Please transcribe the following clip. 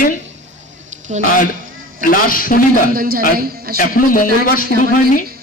আর last শনিবার, আর এখনো মঙ্গলবার শুরু হয়নি।